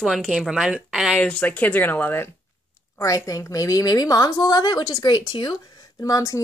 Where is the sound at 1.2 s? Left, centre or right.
Left.